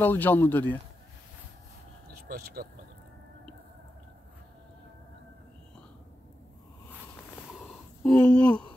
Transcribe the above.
Canlıda diye. Hiç başlık atmadım. Allah.